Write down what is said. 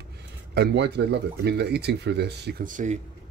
And why do they love it? I mean, they're eating through this. You can see.